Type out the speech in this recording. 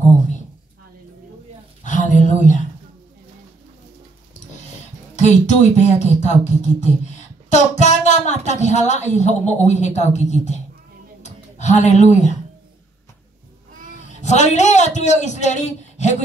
Kovi. Hallelujah. Kei tui pea ke kau kikite. Tokanga mataki hala i ho mo ui he kau kikite. Hallelujah. Whakalele atu i o Israeli, he.